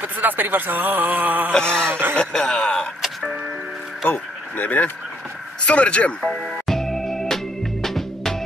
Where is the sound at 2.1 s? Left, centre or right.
Centre.